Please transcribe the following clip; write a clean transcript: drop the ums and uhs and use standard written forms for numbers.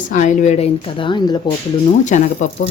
Oil వేడైంది కదా, ఇందులో పోపులును శనగపప్పు.